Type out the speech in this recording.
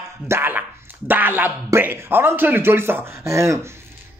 Dala. Dala be. A wu na ntlheli dyolisa.